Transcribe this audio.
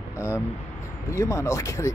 But you might not get it.